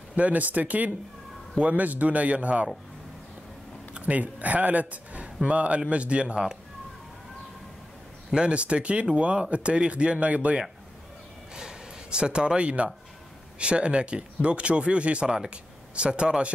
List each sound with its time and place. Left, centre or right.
0.1 s a man's voice: right
4.0 s speech: right
8.4 s a man's voice: right
11.5 s speech: right
15.2 s speech: centre
15.5 s speech: right